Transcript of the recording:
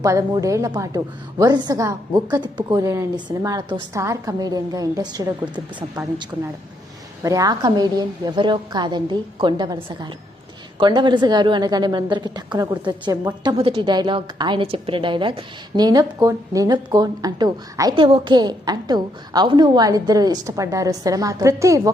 13 ఏళ్ల పాటు వరుసగా గుక్క తిప్పుకోలేనన్ని సినిమాలతో స్టార్ కమేడియన్గా ఇండస్ట్రీలో గుర్తింపు సంపాదించుకున్నాడు. మరి ఆ కమేడియన్ ఎవరో కాదండి, కొండవలస గారు. కొండవలస గారు అనగానే మనందరికీ టక్కున గుర్తొచ్చే మొట్టమొదటి డైలాగ్ ఆయన చెప్పిన డైలాగ్ నేనొప్పుకోన్ నేనొప్పుకోన్ అంటూ అయితే ఓకే అంటూ అవును వాళ్ళిద్దరూ ఇష్టపడ్డారు సినిమాతో. ప్రతి